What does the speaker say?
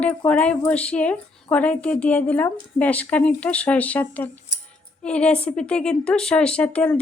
কড়াই বসিয়ে কড়াইতে দিয়ে দিলাম বেশ খানিকটা সরিষার তেল। এই রেসিপিতে কিন্তু সরিষার তেল।